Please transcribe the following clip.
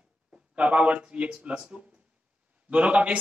का power 3x plus 2, दोनों का बेस।